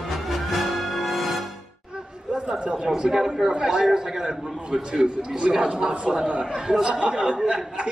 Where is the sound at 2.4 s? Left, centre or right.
Right.